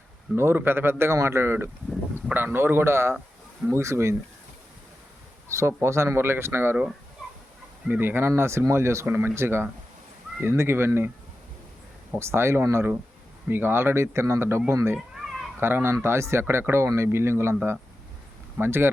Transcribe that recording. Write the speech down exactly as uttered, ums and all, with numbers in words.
నోరు పెద్ద పెద్దగా మాట్లాడాడు. ఇప్పుడు ఆ నోరు కూడా ముగిసిపోయింది. సో పోసాని మురళీకృష్ణ గారు, మీరు ఎకనన్నా సినిమాలు చేసుకోండి మంచిగా. ఎందుకు ఇవన్నీ? ఒక స్థాయిలో ఉన్నారు, మీకు ఆల్రెడీ తిన్నంత డబ్బు ఉంది, కరగనంత ఆస్తి ఎక్కడెక్కడో ఉన్నాయి బిల్డింగులంతా మంచిగా.